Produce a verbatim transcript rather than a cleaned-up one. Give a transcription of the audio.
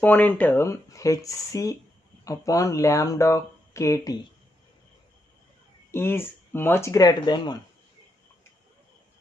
Exponent H C upon lambda K T is much greater than one.